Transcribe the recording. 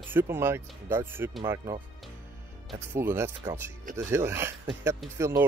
Supermarkt, een Duitse supermarkt nog. Het voelde net vakantie. Het is heel raar. Je hebt niet veel nodig.